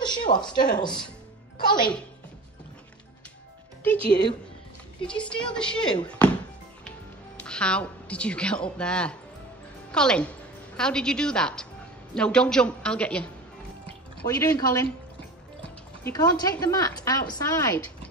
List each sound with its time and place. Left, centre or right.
0.3 s speech: left
0.7 s a woman's voice: centre
3.8 s a woman's voice: centre
7.4 s a woman's voice: centre
16.0 s a woman's voice: centre